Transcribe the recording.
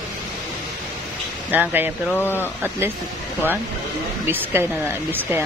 Daan kaya pero at least kuan biskay na biskay.